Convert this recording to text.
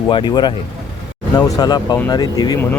वाडीवर आहे. नवसाला पावणारी देवी म्हणून.